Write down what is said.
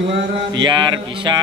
Biar bisa.